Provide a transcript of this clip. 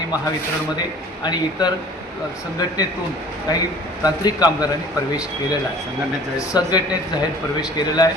महावितरणमध्ये आणि इतर संघटनेतून काही तांत्रिक कामगारांनी प्रवेश केलेला आहे, संघटनेत जाहीर प्रवेश केलेला आहे.